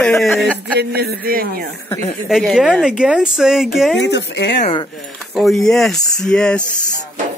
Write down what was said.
Again, again, say again. A bit of air. Oh yes, yes.